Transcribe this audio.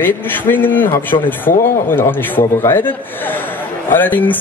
Reden schwingen, hab ich auch nicht vor und auch nicht vorbereitet. Allerdings